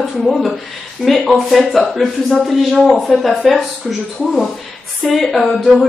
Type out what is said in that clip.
Tout le monde, mais en fait le plus intelligent en fait à faire, ce que je trouve, c'est de